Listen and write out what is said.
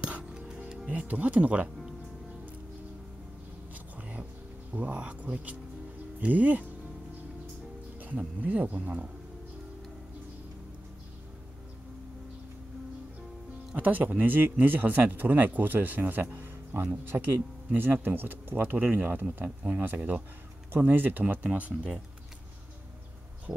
どうなってんのこれ。これ、うわぁ、これこんなん無理だよ、こんなの。あ、確かこれネジ外さないと取れない構造です。すいません。先ネジなくてもここは取れるんじゃないかと思いましたけど、このネジで止まってますんで。